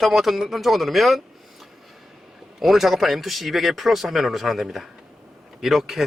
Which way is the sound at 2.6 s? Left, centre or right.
Centre.